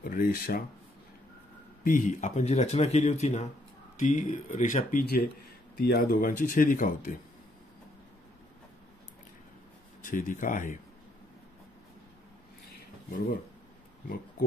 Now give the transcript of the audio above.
रेषा पी ही आपण जी रचना केली होती ना, ती रेषा पी जी आहे ती या दोघांची छेदिका होते, छेदिका आहे, बरोबर. मग.